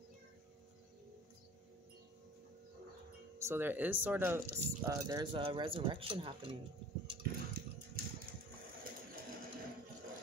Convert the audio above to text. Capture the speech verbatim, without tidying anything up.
So there is sort of, uh, there's a resurrection happening.